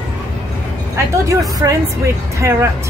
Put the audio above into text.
I thought you were friends with Tara.